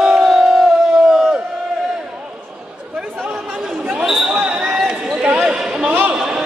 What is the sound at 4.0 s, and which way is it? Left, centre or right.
Basketball bounce, centre.